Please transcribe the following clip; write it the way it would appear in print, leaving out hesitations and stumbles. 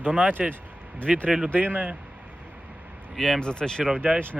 Донатять 2-3 людини. Я їм за це щиро вдячний.